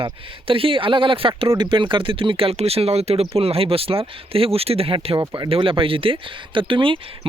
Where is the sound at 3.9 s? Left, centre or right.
Right.